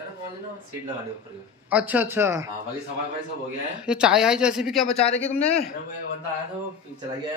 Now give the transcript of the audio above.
Seat लगानी ऊपर। अच्छा अच्छा। हाँ बाकी सफाई वफाई सब हो गया है। ये चाय आई जैसी भी क्या बचा रही तुमने? अरे वो एक बंदा आया था, वो चला गया।